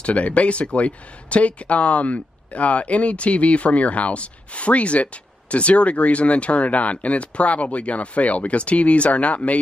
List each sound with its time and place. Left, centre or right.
0.0 s speech: left